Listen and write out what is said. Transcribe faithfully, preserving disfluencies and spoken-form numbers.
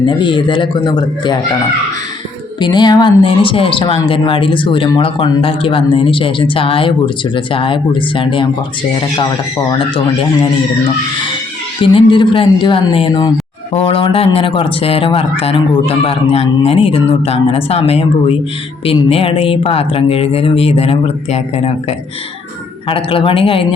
പിന്നെ വീതലൊക്കെ ഒന്ന് വൃത്തിയാക്കണം. പിന്നെ ഞാൻ വന്നതിന് ശേഷം അംഗൻവാടിയിൽ സൂര്യമോളെ കൊണ്ടാക്കി വന്നതിന് ശേഷം ചായ കുടിച്ചിട്ടു. ചായ കുടിച്ചാണ്ട് ഞാൻ കുറച്ച് നേരമൊക്കെ അവിടെ ഫോണ് തോണ്ടി അങ്ങനെ ഇരുന്നു. പിന്നെ എന്റെ ഒരു ഫ്രണ്ട് വന്നേന്നു. ഓളോണ്ട് അങ്ങനെ കുറച്ച് നേരം വർത്താനം കൂട്ടം പറഞ്ഞ് അങ്ങനെ ഇരുന്നു കേട്ടോ. അങ്ങനെ സമയം പോയി. പിന്നെയാണ് ഈ പാത്രം കഴുകലും വീതനം വൃത്തിയാക്കലൊക്കെ. അടുക്കള പണി കഴിഞ്ഞ.